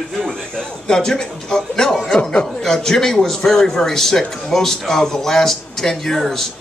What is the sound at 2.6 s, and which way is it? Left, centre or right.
A man's voice, centre.